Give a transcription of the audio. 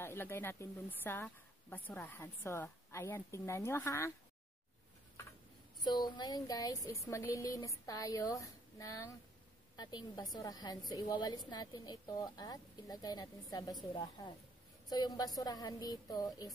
Ilagay natin dun sa basurahan. So, ayan, tingnan nyo ha. So, ngayon guys is maglilinis tayo ng ating basurahan. So, iwawalis natin ito at ilagay natin sa basurahan. So, yung basurahan dito is